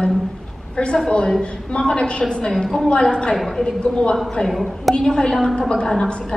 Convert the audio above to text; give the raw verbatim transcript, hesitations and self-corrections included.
First of all, mga connections na yun, kung wala kayo, edi gumawa kayo. Hindi nyo kailangan kamag-anak si.